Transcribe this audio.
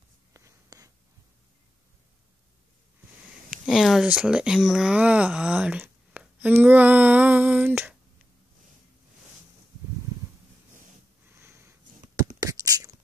And I'll just let him ride and grind.